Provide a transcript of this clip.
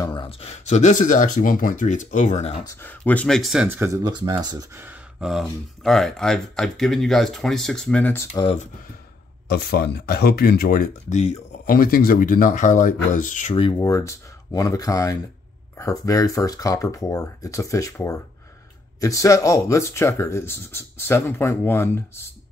Rounds. So this is actually 1.3. It's over an ounce, which makes sense because it looks massive. All right, I've given you guys 26 minutes of fun. I hope you enjoyed it. The only things that we did not highlight was Sheree Ward's one-of-a-kind, her very first copper pour. It's a fish pour. It's set. Oh, let's check her. It's 7.1.